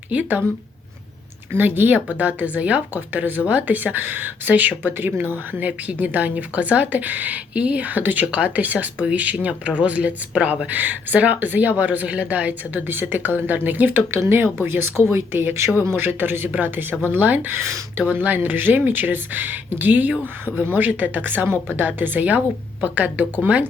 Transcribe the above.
І там надія подати заявку, авторизуватися, все, що потрібно, необхідні дані вказати і дочекатися сповіщення про розгляд справи. Заява розглядається до 10 календарних днів, тобто не обов'язково йти. Якщо ви можете розібратися в онлайн, то в онлайн режимі через Дію ви можете так само подати заяву, пакет документів.